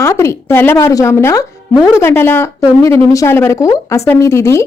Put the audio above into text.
రాత్రి తెల్లవారుజామున 3:09 వరకు అష్టమి తిథి.